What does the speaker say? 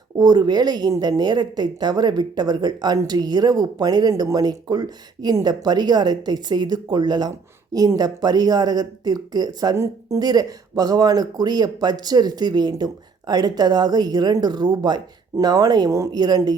ஒருவேளை இந்த நேரத்தை தவற விட்டவர்கள் அன்று இரவு 12 மணிக்குள் இந்த பரிகாரத்தை செய்து கொள்ளலாம். இந்த பரிகாரத்திற்கு சந்திர பகவானுக்குரிய பச்சரிசி வேண்டும். அடுத்ததாக 2 ரூபாய் நாணயமும் 2.